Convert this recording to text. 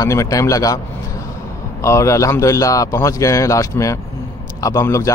आने में टाइम लगा और अल्हम्दुलिल्लाह पहुंच गए हैं लास्ट में। अब हम लोग जा।